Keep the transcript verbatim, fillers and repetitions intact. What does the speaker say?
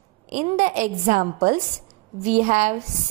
In the examples, we have